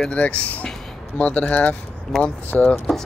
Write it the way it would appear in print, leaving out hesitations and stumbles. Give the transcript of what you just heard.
In the next month and a half, month, so.